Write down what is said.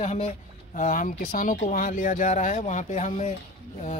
हम किसानों को वहाँ लिया जा रहा है। वहाँ पे हमें।